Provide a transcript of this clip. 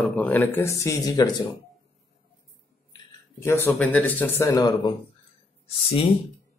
இருக்கும்? எனக்கு சிஜி கிடைச்சிரும். ஓகே, ஸோ இப்போ இந்த டிஸ்டன்ஸ் தான் என்ன இருக்கும்? சி.